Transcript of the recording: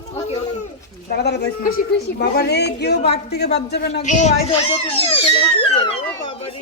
ওকে ওকে। দাঁড়া দাঁড়া, যাইস না। খুশি খুশি। বাবা রে, কেউ বাঘ থেকে বাদ যাবে না গো। আই ধর, চকলেট নিতে চলে আসছে। ও বাবা রে।